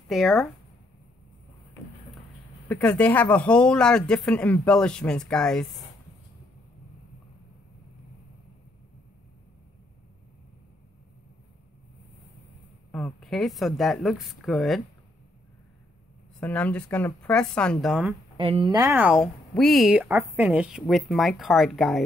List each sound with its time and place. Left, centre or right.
0.1 s speech: centre
2.7 s speech: centre
12.9 s speech: centre
16.3 s speech: centre
18.4 s speech: centre